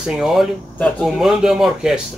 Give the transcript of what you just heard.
Sem óleo, o comando é uma orquestra.